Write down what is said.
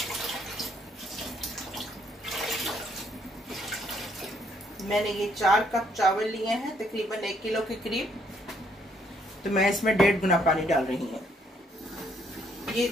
मैंने ये 4 कप चावल लिए हैं, तकरीबन 1 किलो के करीब। तो मैं इसमें 1.5 गुना पानी डाल रही हूँ। ये।